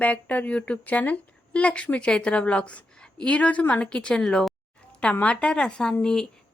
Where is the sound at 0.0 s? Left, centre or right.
Left.